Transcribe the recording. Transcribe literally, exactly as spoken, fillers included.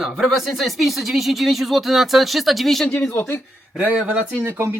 W rewelacyjnej cenie z pięciuset dziewięćdziesięciu dziewięciu złotych na cenę trzysta dziewięćdziesiąt dziewięć złotych. Rewelacyjny kombinezon.